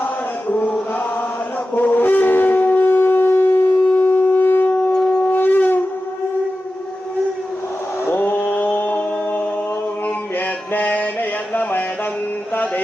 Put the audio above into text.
ॐ यज्ञेन यज्ञमयदन्त.